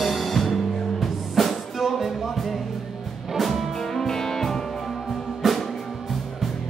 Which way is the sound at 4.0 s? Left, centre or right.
Centre.